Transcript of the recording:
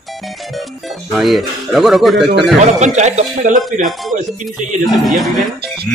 हाँ ये रखो रखो, टच करने। और अपन चाय कप में गलत पी रहे हैं, आपको ऐसे पीनी चाहिए जैसे भैया पी रहे हैं।